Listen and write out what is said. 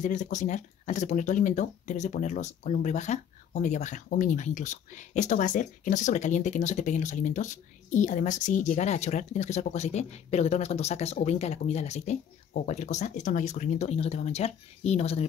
Debes de cocinar, antes de poner tu alimento, debes de ponerlos con lumbre baja o media baja o mínima incluso. Esto va a hacer que no se sobrecaliente, que no se te peguen los alimentos y además si llegara a chorrear, tienes que usar poco aceite, pero de todas maneras cuando sacas o brinca la comida al aceite o cualquier cosa, esto no hay escurrimiento y no se te va a manchar y no vas a tener